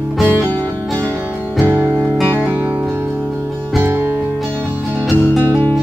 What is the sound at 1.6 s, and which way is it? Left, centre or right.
Music, right.